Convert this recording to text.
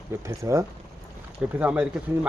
옆에서 아마 이렇게 손님.